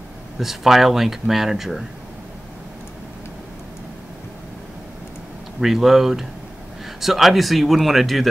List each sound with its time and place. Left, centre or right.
0.4 s speech: centre
5.6 s speech: centre